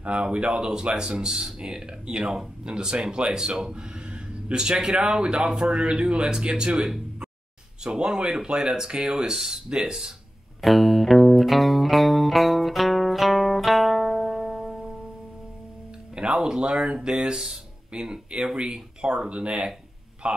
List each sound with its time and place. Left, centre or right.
0.0 s speech: right
10.6 s music: centre
16.2 s speech: centre